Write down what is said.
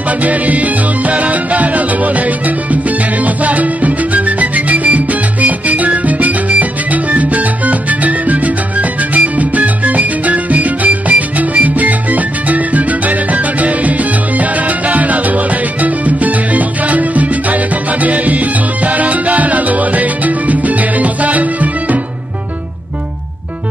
Palmieri y su charanga la Duboley. Si quieren gozar. Baile con Palmieri y su charanga la Duboley. Si quieren gozar, baile con Palmieri y su charanga la Duboley. Si quieren gozar.